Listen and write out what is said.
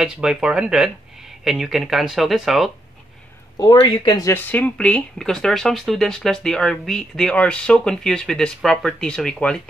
By 400, and you can cancel this out. Or you can just simply, because there are some students, class, they are so confused with this properties of equality.